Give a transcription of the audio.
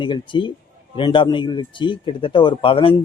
நிகழ்ச்சி, இரண்டாம் நிகழ்ச்சி கிட்டத்தட்ட ஒரு 15.